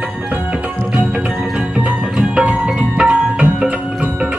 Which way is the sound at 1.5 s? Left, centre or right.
Centre.